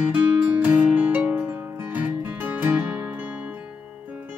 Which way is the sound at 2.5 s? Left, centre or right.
Right.